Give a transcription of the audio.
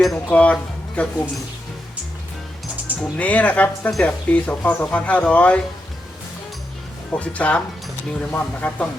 ยนองค์กรกับกลุ่มนี้นะครับ ตั้งแต่ปี 2563 New Diamond นะครับต้อง